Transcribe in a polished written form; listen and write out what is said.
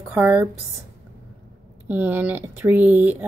Carbs and 3